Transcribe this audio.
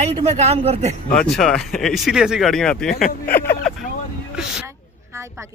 Night में काम करते हैं। अच्छा, इसीलिए ऐसी गाड़ियाँ आती हैं।